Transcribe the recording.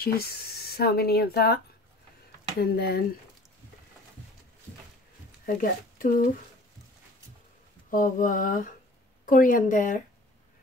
Choose so many of that, and then I got two of coriander.